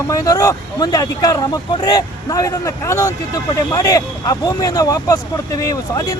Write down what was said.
ಸಿದ್ದರಾಮಯ್ಯನವರು ಮುಂದೆ ಅಧಿಕಾರ ನಮಗೆ ಕೊಡ್ರಿ, ನಾವು ಇದನ್ನು ಕಾನೂನು ತಿದ್ದುಪಡಿ ಮಾಡಿ ಆ ಭೂಮಿಯನ್ನು ವಾಪಸ್ ಕೊಡ್ತೀವಿ, ಸ್ವಾಧೀನ.